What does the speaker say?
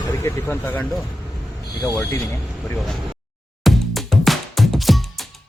ಅದಕ್ಕೆ ಟಿಫನ್ ತಗೊಂಡು ಈಗ ಹೊರಟಿದ್ದೀನಿ. ಬರೀ ಹೋಗೋಣ.